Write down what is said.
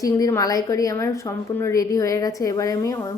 চিংড়ির মালাইকারি আমার সম্পূর্ণ রেডি হয়ে গেছে। এবারে আমি